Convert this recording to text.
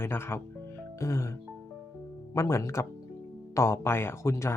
นะครับ มันเหมือนกับ ต่อไปอ่ะคุณจะ